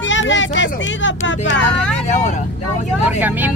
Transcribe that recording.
Diablo de testigo, papá. Ahora. Porque a mí.